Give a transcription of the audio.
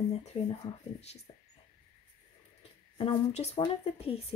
And they're 3.5 inches there. And on just one of the pieces,